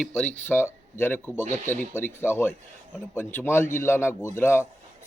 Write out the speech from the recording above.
પરીક્ષા જ્યારે ખૂબ અગત્યની પરીક્ષા હોય અને પંચમહાલ જિલ્લાના ગોધરા.